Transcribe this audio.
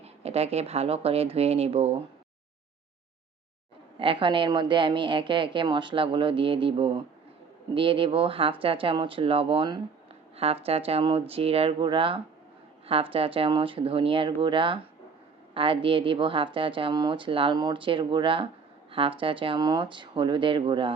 এটাকে ভালো করে ধুয়ে নিব। এখন এর মধ্যে আমি একে একে মশলাগুলো দিয়ে দিব। দিয়ে দিব হাফ চা চামচ লবণ, হাফ চা চামচ জিরার গুঁড়া, হাফ চা চামচ ধনিয়ার গুঁড়া, আর দিয়ে দিব হাফ চা চামচ লাল মরিচের গুঁড়া, হাফ চা চামচ হলুদের গুঁড়া।